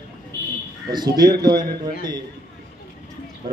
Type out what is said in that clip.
మరి సుదీర్ఘమైనటువంటి.